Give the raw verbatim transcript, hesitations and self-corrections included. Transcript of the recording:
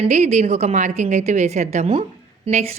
అండి, దీనికి ఒక మార్కింగ్ అయితే వేసేద్దాము. నెక్స్ట్.